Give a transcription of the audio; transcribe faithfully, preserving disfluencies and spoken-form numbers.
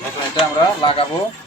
এখন এটা আমরা লাগাবো।